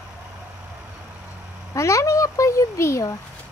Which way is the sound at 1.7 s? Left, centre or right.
Left.